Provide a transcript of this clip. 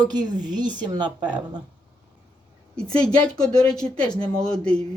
Років 8, напевно. І цей дядько, до речі, теж не молодий.